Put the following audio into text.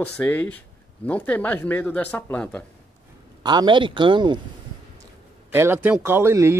Vocês não tem mais medo dessa planta. A americano, ela tem um caule liso.